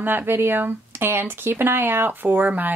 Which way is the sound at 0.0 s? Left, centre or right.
Right.